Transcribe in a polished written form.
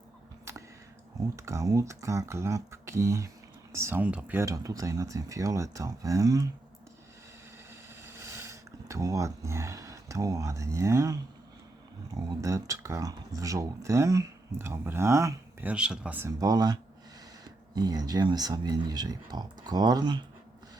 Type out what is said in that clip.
Łódka, łódka, klapki są dopiero tutaj na tym fioletowym. Tu ładnie, tu ładnie. Łódeczka w żółtym. Dobra, pierwsze dwa symbole. I jedziemy sobie niżej. Popcorn.